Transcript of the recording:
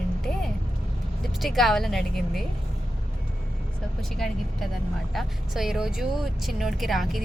అంటే లిప్స్టిక్ కావాలని అడిగింది. సో ఖుషిగాడి గిఫ్ట్ అదనమాట. సో ఈరోజు చిన్నోడికి రాఖీ.